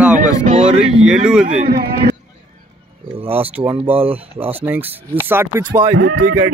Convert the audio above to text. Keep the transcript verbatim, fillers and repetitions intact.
அவங்க ஸ்கோர் எழுபது. Last one ball, last innings. இது ஷார்ட் பிச் பா. இது தூக்கி.